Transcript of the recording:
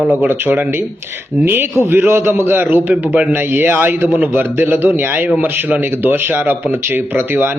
కూడా చూడండి, నీకు విరోధముగా రూపింపబడిన ఏ ఆయుధమును వర్ధిల్లదు, న్యాయ విమర్శలో నీకు దోషారోపణ చేయు ప్రతివాని.